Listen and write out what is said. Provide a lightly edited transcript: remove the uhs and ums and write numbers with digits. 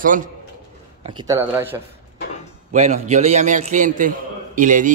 Aquí está la drive shaft. Bueno, yo le llamé al cliente y le dije.